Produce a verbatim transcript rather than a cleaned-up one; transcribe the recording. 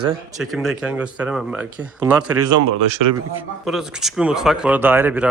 Çekimdeyken gösteremem belki. Bunlar televizyon bu arada, aşırı büyük. Burası küçük bir mutfak. Bu arada daire bir.